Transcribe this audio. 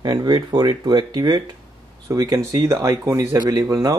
And wait for it to activate. So we can see the icon is available now.